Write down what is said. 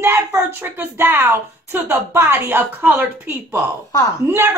Never trickles down to the body of colored people. Huh. Never.